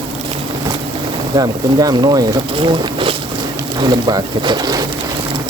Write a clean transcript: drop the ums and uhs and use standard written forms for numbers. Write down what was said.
ย่ามก็เป็นย่ามน้อยครับโอ้ย นี่ลำบากแท้ๆ